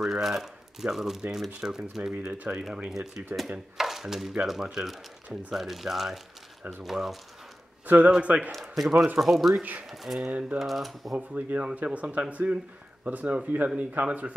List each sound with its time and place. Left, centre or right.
0.0 s speech: centre
2.3 s speech: right
2.9 s speech: centre
7.8 s a sound: right
8.1 s speech: right
8.5 s speech: centre
8.9 s speech: right
9.2 s speech: centre
9.6 s speech: right
9.8 s speech: centre
11.1 s speech: centre